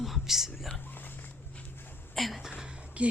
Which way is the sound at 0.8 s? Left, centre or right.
Left.